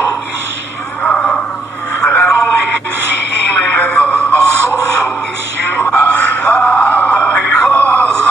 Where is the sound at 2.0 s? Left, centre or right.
Left.